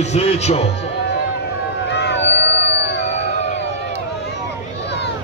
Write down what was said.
Zećo.